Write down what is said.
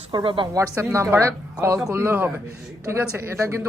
করবা বা হোয়াটসঅ্যাপ নাম্বারে কল করলেও হবে, ঠিক আছে? এটা কিন্তু।